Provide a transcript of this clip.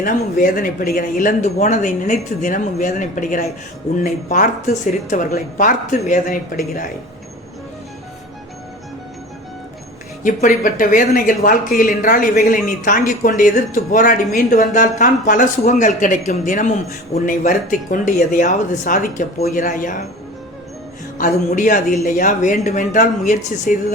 தினமும் வேதனைப்படுகிறாய். இழந்து போனதை நினைத்து தினமும் வேதனைப்படுகிறாய். உன்னை பார்த்து சிரித்தவர்களை பார்த்து வேதனைப்படுகிறாய். இப்படிப்பட்ட வேதனைகள் வாழ்க்கையில் என்றால் இவைகளை நீ தாங்கிக் கொண்டு எதிர்த்து போராடி மீண்டு வந்தால் தான் பல சுகங்கள் கிடைக்கும். தினமும் உன்னை வருத்தி கொண்டு எதையாவது சாதிக்கப் போகிறாயா? அது முடியாது இல்லையா? வேண்டுமென்றால் முயற்சி செய்து.